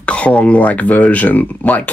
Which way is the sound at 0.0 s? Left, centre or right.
Centre.